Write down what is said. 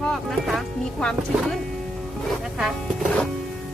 คอกนะคะ มีความชื้น นะคะ